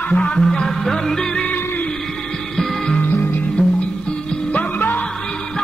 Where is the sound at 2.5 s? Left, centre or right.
Centre.